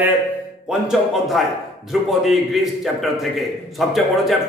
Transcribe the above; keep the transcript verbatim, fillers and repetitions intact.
পঞ্চম অধ্যায় ধ্রুপদী গ্রিস চ্যাপ্টার থেকে সবচেয়ে বড় চ্যাপ্টার।